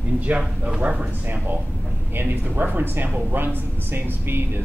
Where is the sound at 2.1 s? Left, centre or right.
Right.